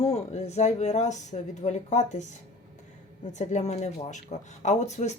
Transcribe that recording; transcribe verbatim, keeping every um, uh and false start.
Зайвий раз відволікатись, ну, це для мене важко. А от.